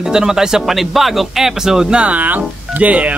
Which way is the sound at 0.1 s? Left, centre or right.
Centre.